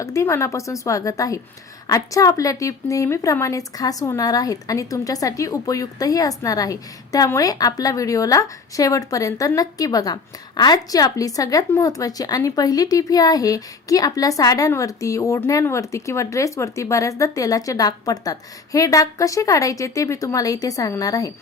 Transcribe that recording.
अगदी मनापासून स्वागत आहे. आजच्या आपल्या टिप नेहमीप्रमाणेच खास होणार आहेत आणि तुमच्यासाठी उपयुक्तही असणार आहे, त्यामुळे आपला व्हिडिओला शेवटपर्यंत नक्की बघा. आजची आपली सगळ्यात महत्त्वाची आणि पहिली टीप ही आहे की आपल्या साड्यांवरती, ओढण्यांवरती किंवा ड्रेसवरती बऱ्याचदा तेलाचे डाग पडतात. हे डाग कसे काढायचे ते मी तुम्हाला इथे सांगणार आहे.